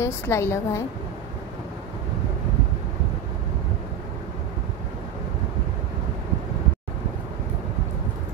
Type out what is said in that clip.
सिलाई लगाएं।